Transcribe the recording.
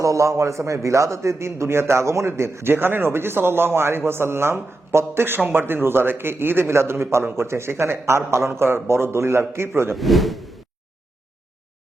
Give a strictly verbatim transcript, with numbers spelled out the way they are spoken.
সাল্লাল্লাহু আলাইহি ওয়াসাল্লামের বিলাদতের দিন, দুনিয়াতে আগমনের দিন, যেখানে নবীজি সাল্লাল্লাহু আলাইহি ওয়াসাল্লাম প্রত্যেক সোমবার দিন রোজা রেখে ঈদে মিলাদুন্নবী পালন করছেন, সেখানে আর পালন করার বড় দলিল আর কি প্রয়োজন?